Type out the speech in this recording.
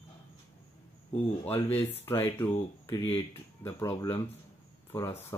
who always try to create the problems for us.